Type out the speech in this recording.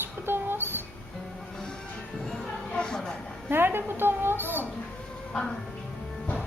Bu domuz? Nerede bu domuz? Anlat bakayım.